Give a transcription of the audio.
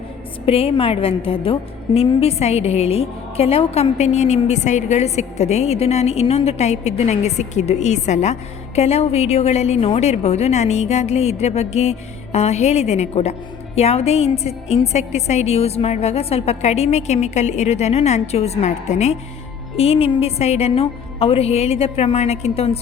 Spray ಮಾಡುವಂಥದ್ದು ನಿಂಬಿಸೈಡ್ ಹೇಳಿ. ಕೆಲವು ಕಂಪನಿಯ ನಿಂಬಿಸೈಡ್ಗಳು ಸಿಗ್ತದೆ. ಇದು ನಾನು ಇನ್ನೊಂದು ಟೈಪ್ ಇದ್ದು ನನಗೆ ಸಿಕ್ಕಿದ್ದು ಈ ಸಲ. ಕೆಲವು ವಿಡಿಯೋಗಳಲ್ಲಿ ನೋಡಿರ್ಬೋದು, ನಾನು ಈಗಾಗಲೇ ಇದರ ಬಗ್ಗೆ ಹೇಳಿದ್ದೇನೆ ಕೂಡ. ಯಾವುದೇ ಇನ್ಸೆಕ್ಟಿಸೈಡ್ ಯೂಸ್ ಮಾಡುವಾಗ ಸ್ವಲ್ಪ ಕಡಿಮೆ ಕೆಮಿಕಲ್ ಇರುವುದನ್ನು ನಾನು ಚೂಸ್ ಮಾಡ್ತೇನೆ. ಈ ನಿಂಬಿಸೈಡನ್ನು ಅವರು ಹೇಳಿದ ಪ್ರಮಾಣಕ್ಕಿಂತ ಒಂದು.